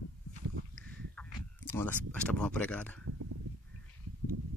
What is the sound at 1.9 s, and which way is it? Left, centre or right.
Speech, centre.